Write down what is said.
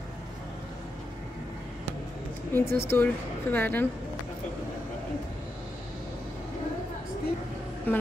Inte så stor för världen. Man